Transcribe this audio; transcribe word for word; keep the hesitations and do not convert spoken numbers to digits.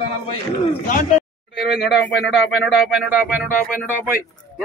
నలభై, ఇరవై, నూట ముప్పై, నూట ముప్పై, నూట ముప్పై, నూట ముప్పై, నూట ముప్పై, నూట ముప్పై.